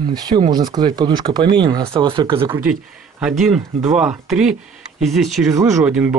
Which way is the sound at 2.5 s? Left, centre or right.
Centre.